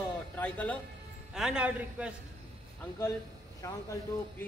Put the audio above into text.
Tricolor, and I would request Uncle Shah Uncle to please.